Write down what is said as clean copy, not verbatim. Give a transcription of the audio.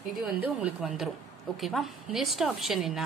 இது வந்து உங்களுக்கு வந்துடும். ஓகேவா? நெக்ஸ்ட் ஆப்ஷன் என்ன?